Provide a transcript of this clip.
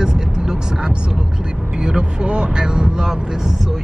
It looks absolutely beautiful. I love this so